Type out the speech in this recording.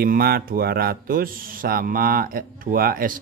5200 sama 2.